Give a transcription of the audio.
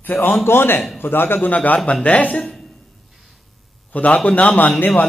फिरौन कौन है? खुदा का गुनाहगार बंदा है सिर्फ, खुदा को ना मानने वाला।